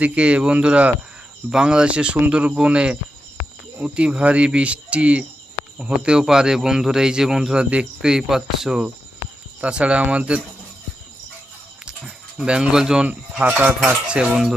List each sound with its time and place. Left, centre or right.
0.0 s a man's voice: right
7.6 s a man's voice: right
9.6 s speech: right
11.9 s a sound: centre
13.4 s a sound: right
14.1 s speech: right